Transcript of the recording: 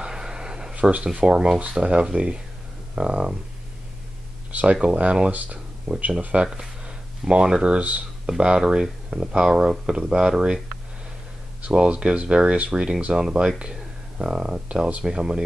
First and foremost, I have the Cycle Analyst, which in effect monitors the battery and the power output of the battery, as well as gives various readings on the bike. Tells me how many